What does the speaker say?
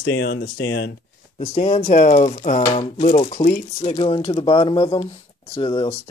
Stay on the stand. The stands have little cleats that go into the bottom of them, so they'll